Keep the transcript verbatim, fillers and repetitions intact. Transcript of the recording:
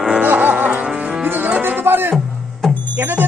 இது என்ன தெரிந்து பாரு. என்ன?